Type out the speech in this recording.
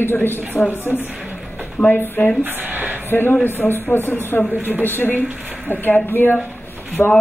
Judicial Services, my friends, fellow resource persons from the judiciary, academia, bar.